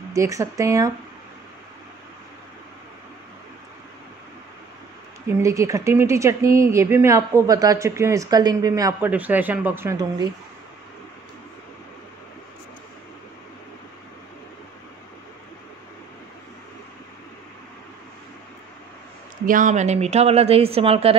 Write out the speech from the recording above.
देख सकते हैं आप। इमली की खट्टी मीठी चटनी ये भी मैं आपको बता चुकी हूँ, इसका लिंक भी मैं आपको डिस्क्रिप्शन बॉक्स में दूँगी। यहाँ मैंने मीठा वाला दही इस्तेमाल करा।